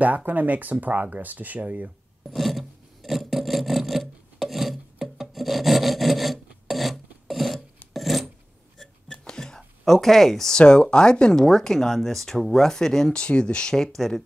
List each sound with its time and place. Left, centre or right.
0.0 s speech: right
2.3 s filing: centre
9.1 s a sound: centre
9.8 s speech: centre
10.5 s speech: left
11.3 s speech: centre
13.1 s speech: left
13.9 s speech: centre